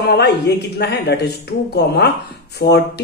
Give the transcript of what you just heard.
y, ये कितना है, that is 2, 40।